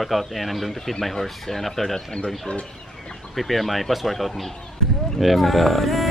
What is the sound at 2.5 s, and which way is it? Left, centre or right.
Speech, left.